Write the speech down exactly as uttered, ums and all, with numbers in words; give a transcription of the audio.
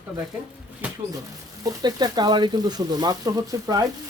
দেখেন কি সুন্দর, প্রত্যেকটা কালারই কিন্তু সুন্দর। মাত্র হচ্ছে প্রায়।